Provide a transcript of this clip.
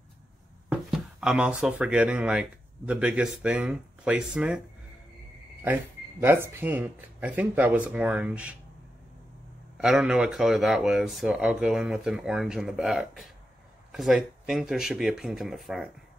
I'm also forgetting, like, the biggest thing, placement. That's pink. I think that was orange. I don't know what color that was, so I'll go in with an orange in the back, because I think there should be a pink in the front.